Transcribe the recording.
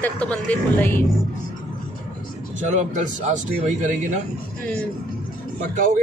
तक तो मंदिर खुला ही है। चलो अब कल आज स्टे वही करेंगे ना, पक्का हो गया।